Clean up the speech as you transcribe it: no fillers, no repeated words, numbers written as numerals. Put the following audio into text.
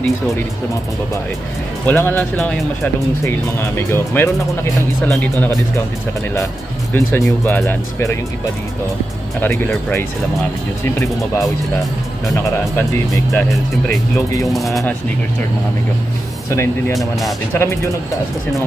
Solid dito sa mga pangbabae. Wala nga lang sila ngayon masyadong sale, mga amigo. Mayroon ako nakitang isa lang dito naka-discounted sa kanila dun sa New Balance. Pero yung iba dito, naka-regular price sila, mga amigo. Siyempre bumabawi sila noong nakaraang pandemic dahil siyempre lugi yung mga sneaker store, mga amigo. So naintindihan naman natin. Saka medyo nagtaas kasi ng